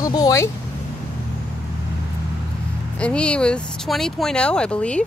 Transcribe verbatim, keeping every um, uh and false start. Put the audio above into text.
Little boy. And he was twenty point oh, I believe.